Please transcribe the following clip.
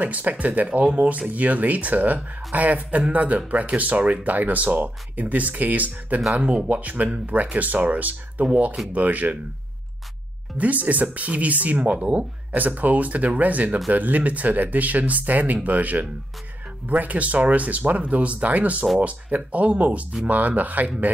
Unexpected that almost a year later, I have another Brachiosaurid dinosaur, in this case, the Nanmu Watchman Brachiosaurus, the walking version. This is a PVC model as opposed to the resin of the limited edition standing version. Brachiosaurus is one of those dinosaurs that almost demand a height measurement.